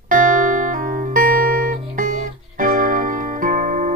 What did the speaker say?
(no speech)